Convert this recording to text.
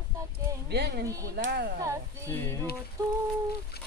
Bien enculada. Has sido tú.